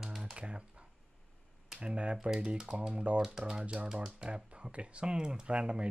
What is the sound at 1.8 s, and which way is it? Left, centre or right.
Speech, right.